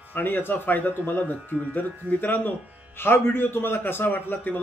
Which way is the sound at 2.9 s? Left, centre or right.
Left.